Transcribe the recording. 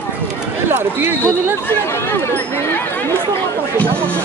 Έλα ρε, τι έγινε; Ποδηλάτης είναι καλό, ρε. Μη σταματάς, άμα.